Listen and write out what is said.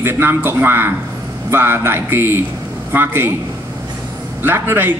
Việt Nam Cộng Hòa và đại kỳ Hoa Kỳ. Lát nữa đây.